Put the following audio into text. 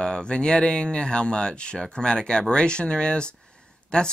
vignetting, how much chromatic aberration there is. That's